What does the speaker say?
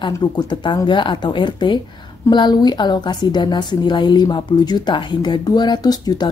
Rukun Tetangga atau RT melalui alokasi dana senilai 50 juta hingga 200 juta.